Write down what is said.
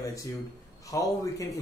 Achieved, how we can